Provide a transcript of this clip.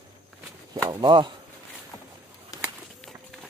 Ya Allah.